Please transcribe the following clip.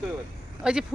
ওই যে।